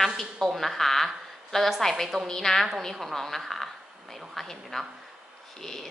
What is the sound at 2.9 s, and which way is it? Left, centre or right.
Speech, centre.